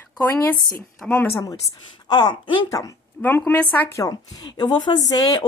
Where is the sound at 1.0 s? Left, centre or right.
Centre.